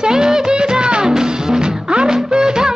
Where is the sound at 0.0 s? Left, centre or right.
Right.